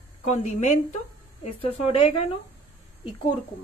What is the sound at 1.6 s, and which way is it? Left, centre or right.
Speech, centre.